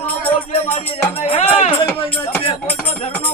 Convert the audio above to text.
બોલજે મારી. બોલજો ધરનો.